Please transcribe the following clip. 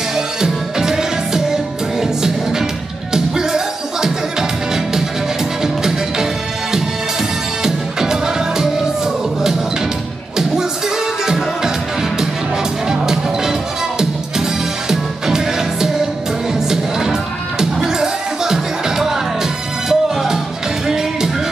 Dancing, prancing, we're everybody. Party's over. We'll still get moving. Dancing, prancing, we're everybody. 5, 4, 3, 2.